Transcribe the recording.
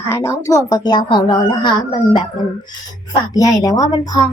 น้องถั่วฝักยาวของเรานะคะ มันแบบมันฝักใหญ่แต่ว่ามันพอง